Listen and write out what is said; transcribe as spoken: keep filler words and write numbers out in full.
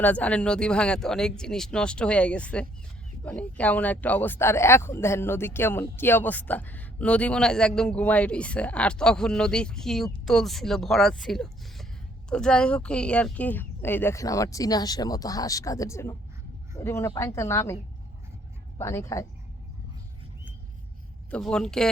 আপনারা জানেন নদী ভাঙাতে অনেক জিনিস নষ্ট হয়ে গেছে, মানে কেমন একটা অবস্থা। আর এখন দেখেন নদী কেমন, কি অবস্থা, নদী মনে হয় যে একদম ঘুমাই রইছে। আর তখন নদী কি উত্তল ছিল, ভরা ছিল। তো যাই হোক, এই আর কি। এই দেখেন আমার চীনা হাঁসের মতো হাঁস কাদের জন্য, এটি মনে হয় পানিতে নামে, পানি খায়। তো বোনকে।